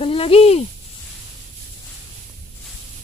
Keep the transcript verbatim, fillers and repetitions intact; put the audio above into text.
Sekali lagi.